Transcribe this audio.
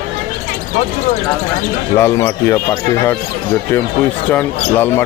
লালমাটিয়া পাখিরহাট যে টেম্পু স্ট্যান্ড।